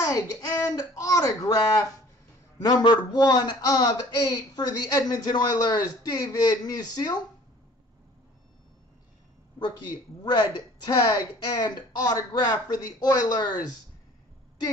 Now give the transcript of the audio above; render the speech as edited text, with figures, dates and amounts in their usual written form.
And autograph, numbered 1 of 8 for the Edmonton Oilers, David Musil. Rookie red tag and autograph for the Oilers,